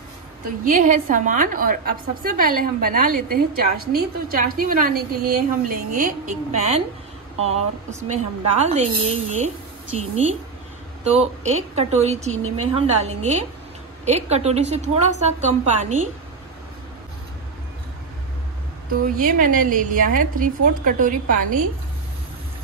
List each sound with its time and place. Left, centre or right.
0.7 s a woman's voice: right
9.9 s a woman's voice: right
19.1 s a woman's voice: right